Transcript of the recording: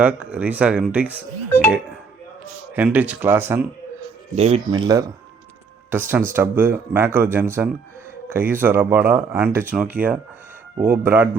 Reeza Hendricks, Heinrich Klaasen, David Miller, Tristan Stubbs, Marco Jansen, Kagiso Rabada, Anrich Nortje, O Brad.